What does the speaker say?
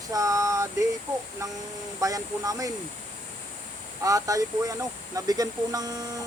Sa DA po ng bayan po namin. Tayo po ay nabigyan po ng